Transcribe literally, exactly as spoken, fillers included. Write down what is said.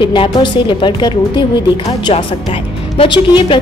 Kidnapper से लिपटकर रोते हुए देखा जा सकता है। बच्चे की ये।